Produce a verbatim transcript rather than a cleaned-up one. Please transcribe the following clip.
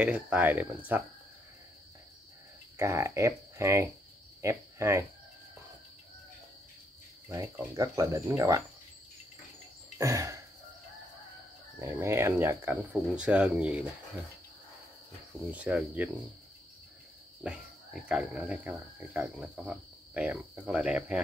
Để tay để mình xách. ca ép hai ép hai. Máy còn rất là đỉnh các bạn. Này mấy anh nhà cảnh phun sơn gì nè, phun sơn dính. Đây cái cần nó đây các bạn, cái cần nó có tem rất là đẹp ha.